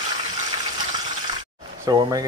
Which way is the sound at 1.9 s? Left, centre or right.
Centre.